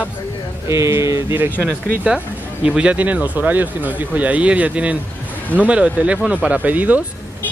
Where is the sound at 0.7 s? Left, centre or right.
Right.